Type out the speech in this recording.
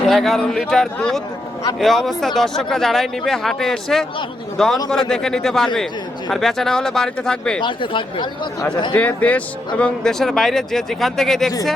11 litre দুধ। এই অবস্থা দর্শকরা যারাই নিবে হাটে এসে দহন করে দেখে নিতে পারবে, আর বেচা না হলে বাড়িতে থাকবে। বাড়িতে থাকবে। আচ্ছা, যে দেশ এবং দেশের বাইরে যে যেখান থেকে দেখছে।